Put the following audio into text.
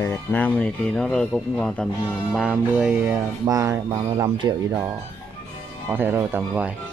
Việt Nam này thì nó rơi cũng vào tầm 33 35 triệu gì đó, có thể rơi tầm vậy.